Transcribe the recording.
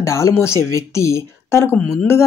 డాలు మోసే వ్యక్తి తనకు ముందుగా